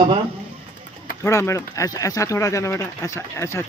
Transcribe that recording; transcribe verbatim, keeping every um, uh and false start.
थोड़ा मैडम ऐसा ऐसा थोड़ा जाना बेटा, ऐसा ऐसा।